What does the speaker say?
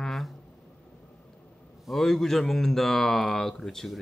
어이구, 잘 먹는다. 그렇지, 그렇지.